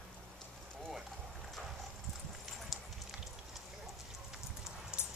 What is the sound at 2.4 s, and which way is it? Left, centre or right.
Clip-clop, centre.